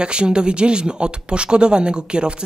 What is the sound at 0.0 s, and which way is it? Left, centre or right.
Speech, right.